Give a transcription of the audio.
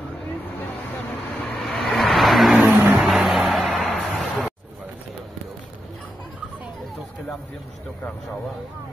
Então se calhar metíamos o teu carro já lá.